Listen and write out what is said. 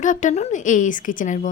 Good afternoon, এই কিচেনের।